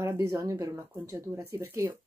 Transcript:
Avrà bisogno per un'acconciatura, sì, perché io